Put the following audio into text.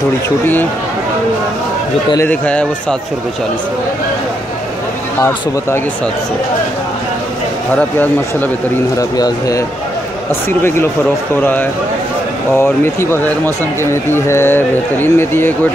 थोड़ी छोटी हैं। जो पहले दिखाया है वो 700 रुपये 40, 800 बता के 700। हरा प्याज माशाल्लाह बेहतरीन हरा प्याज है, 80 रुपये किलो फ़रोख्त हो रहा है। और मेथी बग़ैर मौसम के मेथी है, बेहतरीन मेथी है। कोई।